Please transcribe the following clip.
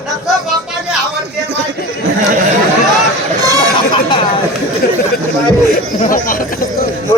नका बापाने आवडते.